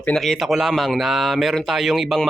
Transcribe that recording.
Pinakita ko lamang na meron tayong ibang